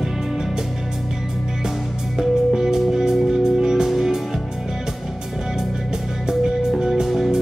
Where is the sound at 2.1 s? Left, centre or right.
Centre.